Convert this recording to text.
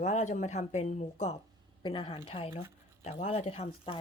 ว่าเราจะมาทำเป็นหมูกรอบเป็นอาหารไทยเนาะแต่ว่าเราจะทำสไตล์